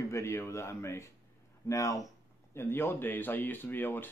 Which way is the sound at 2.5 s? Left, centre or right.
Left.